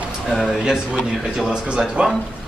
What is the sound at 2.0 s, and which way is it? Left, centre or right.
Speech, centre.